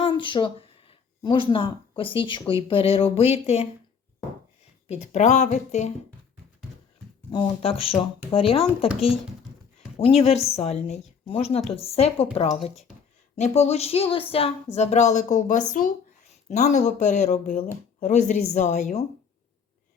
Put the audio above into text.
Що можна косичку і переробити, підправити. О, так що варіант такий універсальний. Можна тут все поправити. Не вийшло, забрали ковбасу, наново переробили. Розрізаю.